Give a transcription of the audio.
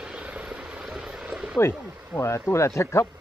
Oi, wah, tu lah cakap.